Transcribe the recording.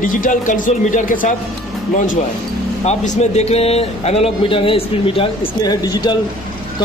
Digital console meter के साथ launch हुआ है। आप इसमें देख रहे हैं एनालॉग मीटर है, स्पीड मीटर, इसमें है डिजिटल।